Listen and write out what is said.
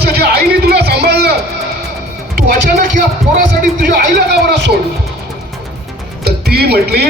जे आईने तुला सांभाळलं, तू अचानक या पोरासाठी तुझ्या आईला का बरं सोडलं? तर ती म्हटली.